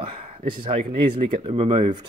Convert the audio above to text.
This is how you can easily get them removed.